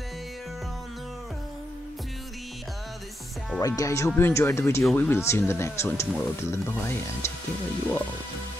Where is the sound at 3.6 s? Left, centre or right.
Centre.